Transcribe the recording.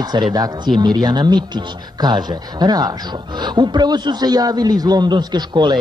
Redakcije Mirjana Mičić kaže: Rašo, upravo su se javili iz londonske škole.